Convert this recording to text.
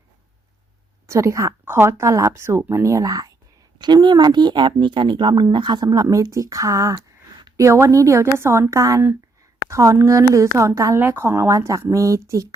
สวัสดีค่ะ ขอต้อนรับสู่มันนี่อะไร คลิปนี้มาที่แอปนี้กันอีกรอบหนึ่งนะคะสำหรับ Magic Car เดี๋ยววันนี้เดี๋ยวจะสอนการ ถอนเงินหรือสอนการแลกของรางวัลจาก Magic.